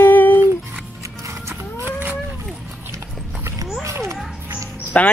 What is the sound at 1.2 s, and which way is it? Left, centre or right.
Music, right.